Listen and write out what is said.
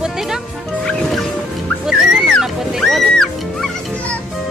Putih dong. Putihnya mana putih? Waduh.